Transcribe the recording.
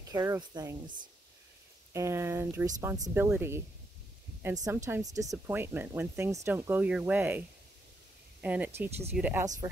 Care of things and responsibility and sometimes disappointment when things don't go your way. And it teaches you to ask for